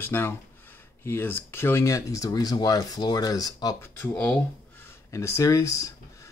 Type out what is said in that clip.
Now. He is killing it. He's the reason why Florida is up 2-0 in the series.